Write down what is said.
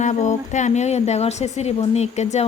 Abok, te ami oye degor se siriboni ikke jebong.